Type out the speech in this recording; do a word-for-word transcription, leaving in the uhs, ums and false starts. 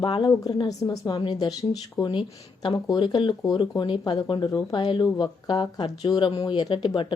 బాల ఉగ్ర నరసింహస్వామిని దర్శించుకొని తమ కోరికలు కోరుకొని పదకొండు రూపాయలు, వక్క, ఖర్జూరము, ఎర్రటి బట్టలు.